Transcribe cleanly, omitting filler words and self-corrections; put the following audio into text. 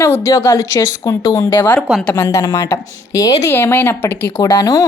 ఉద్యోగాలు చేసుకుంటూ ఉండేవారు కొంతమంది అనమాట. ఏది ఏమైనప్పటికీ కూడాను.